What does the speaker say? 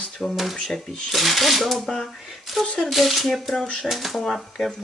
Mój przepis się podoba, to serdecznie proszę o łapkę w